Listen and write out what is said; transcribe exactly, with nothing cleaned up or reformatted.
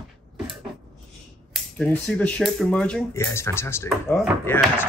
Can you see the shape emerging? Yeah, it's fantastic. Huh? Yeah, it's